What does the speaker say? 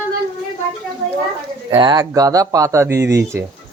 এক গাদা পাতা দিয়ে দিয়েছে।